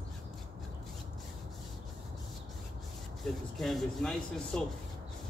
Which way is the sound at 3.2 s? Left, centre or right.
Centre.